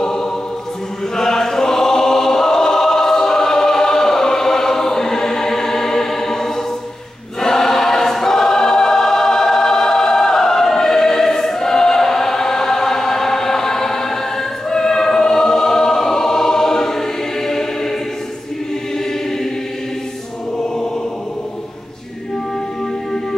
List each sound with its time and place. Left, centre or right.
1.1 s choir: centre
20.5 s choir: left